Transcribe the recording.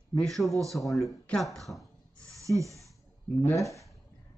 Mes chevaux seront le 4, 6, 9.